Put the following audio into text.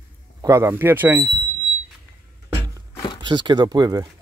Wkładam pieczeń. Wszystkie dopływy.